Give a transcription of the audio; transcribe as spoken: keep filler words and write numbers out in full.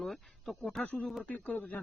હોય તો કોઠા સૂઝ ઉપર ક્લિક કરો તો ત્યાં.